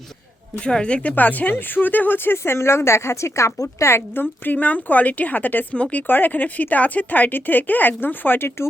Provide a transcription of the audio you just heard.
Viewers দেখতে পাচ্ছেন, শুরুতে হচ্ছে সেমিলং দেখাচ্ছি। কাপড়টা একদম প্রিমিয়াম কোয়ালিটি, হাতাটা স্মোকি করা। এখানে ফিতা আছে 30 থেকে একদম 42।